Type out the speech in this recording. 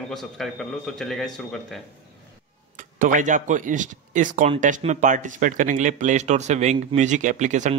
को सब्सक्राइब कर लो। तो चलिए गाइस शुरू करते हैं। तो गाइस आपको इस कॉन्टेस्ट में पार्टिसिपेट करने के लिए प्ले स्टोर से Wynk music application